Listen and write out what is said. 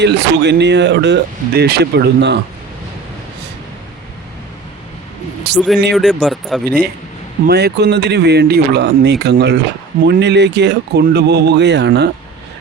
സുകന്യയോട് ദേഷ്യപ്പെടുന്ന സുകന്യയുടെ ഭർത്താവിനെ മയക്കുന്നതിന് വേണ്ടിയുള്ള നീക്കങ്ങൾ മുന്നിലേക്ക് കൊണ്ടുപോവുകയാണ്.